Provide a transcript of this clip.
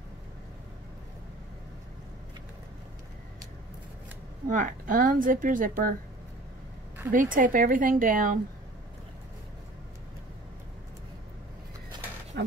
Alright, unzip your zipper. V-tape everything down. I'm